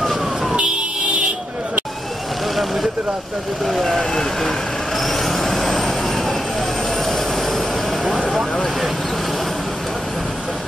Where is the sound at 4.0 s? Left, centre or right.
Left.